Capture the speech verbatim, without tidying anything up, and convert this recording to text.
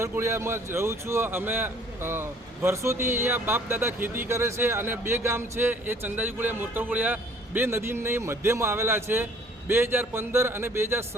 ગોળિયામાં જ રહું છું. અમે અ, વર્ષોથી અહીંયા બાપ દાદા ખેતી કરે છે અને બે ગામ છે એ ચંદાજી ગોળિયા, મોરતર ગોળિયા, બે નદીની મધ્યમાં આવેલા છે. બે હજાર પંદર અને બે હજાર.